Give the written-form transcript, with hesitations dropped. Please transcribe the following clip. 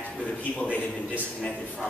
With the people they had been disconnected from.